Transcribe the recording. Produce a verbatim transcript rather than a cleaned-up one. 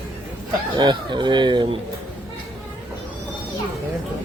ఏ, ఇది.